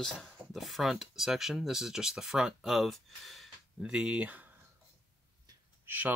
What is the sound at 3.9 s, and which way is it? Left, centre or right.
Speech, centre.